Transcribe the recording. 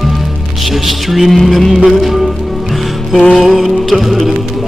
Just remember, oh darling.